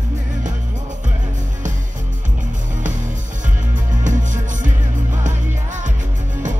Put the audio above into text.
Nie na głowę. Uciec nie ma jak.